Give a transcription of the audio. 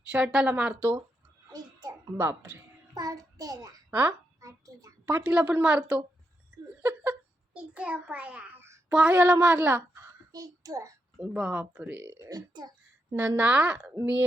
शर्टाला मारतो. बापरे. हा, पाठीला पण मारतो. पायाला मारला. बापरे. नन्ना मी.